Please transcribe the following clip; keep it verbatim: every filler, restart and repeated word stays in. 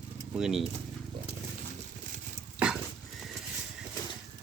มื้อนี้